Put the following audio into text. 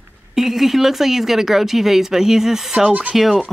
He looks like he's got a grouchy face, but he's just so cute.